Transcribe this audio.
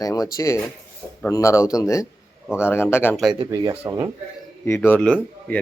Time వచ్చి 2:30 అవుతుంది. ఒక అరగంట గంటలు అయితే పీకేస్తాము ఈ డోర్లు.